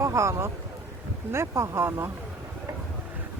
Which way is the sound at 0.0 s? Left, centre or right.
Right.